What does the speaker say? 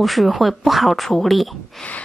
续会不好处理。